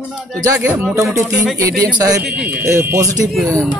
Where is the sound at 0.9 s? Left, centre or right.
Right.